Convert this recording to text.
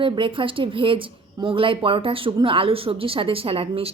ব্রেকফাস্টে ভেজ মোগলাই পরোটা, শুকনো আলু সবজির সাথে স্যালাড, মিষ্টি।